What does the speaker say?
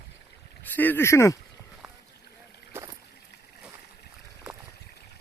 Siz düşünün.